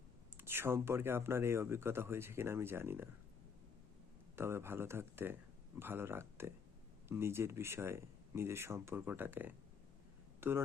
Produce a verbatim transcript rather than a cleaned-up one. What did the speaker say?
সম্পর্কে আপনার এই অভিজ্ঞতা হয়েছে কিনা আমি জানি না, তবে ভালো থাকতে, ভালো রাখতে নিজের বিষয়ে নিজের সম্পর্কটাকে তুলনা।